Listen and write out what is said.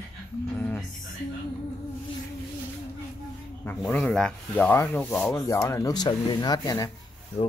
Mặt mũi rất là lạc, vỏ nó cổ vỏ là nước sơn nguyên hết nha anh em.